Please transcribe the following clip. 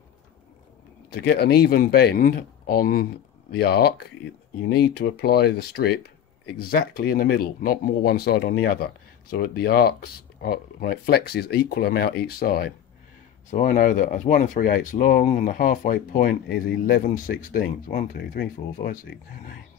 To get an even bend on the arc, you need to apply the strip exactly in the middle, not more one side on the other. So that the arcs, when it flexes equal amount each side. So I know that as 1 3/8 long and the halfway point is 11/16. 1, 2, 3, 4, 5, 6, 7, 8.